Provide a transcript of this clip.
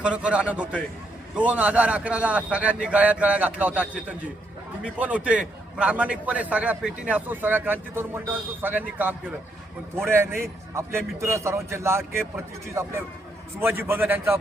खरोखर आनंद होतोय. 2011ला सगळ्यांनी गळ्यात गळा घातला होता. चेतनजी, तुम्ही पण होते. प्रामाणिकपणे सगळ्या पेटीने असो, सगळ्या क्रांती तरुण मंडळ असो, सगळ्यांनी काम केलं. पण थोड्या आपले मित्र, सर्वांचे लाडके, प्रतिष्ठित आपले शिवाजी भगत यांचा.